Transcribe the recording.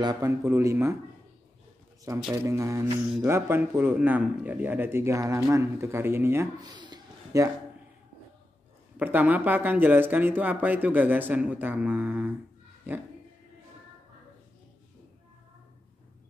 85 sampai dengan 86. Jadi ada 3 halaman untuk hari ini ya. Ya. Pertama, Pak akan jelaskan itu apa itu gagasan utama ya.